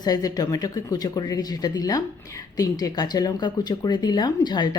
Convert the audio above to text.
সাইজের টমেটোকে কুচো করে রেখে সেটা দিলাম। 3টে কাঁচা লঙ্কা কুচো করে দিলাম, ঝালটা।